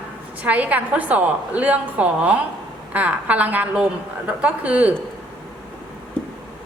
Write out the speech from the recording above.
ใช้การทดสอบเรื่องของ พลังงานลมก็คือ